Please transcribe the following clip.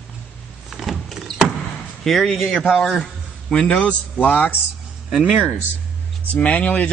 Here you get your power windows, locks, and mirrors. It's manually